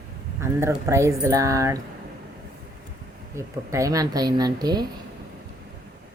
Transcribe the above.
అందరికి praise lord. ఇప్పుడు time ఎంత అయిందంటే